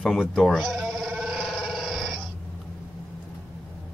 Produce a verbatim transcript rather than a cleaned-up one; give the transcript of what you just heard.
Fun with Dora.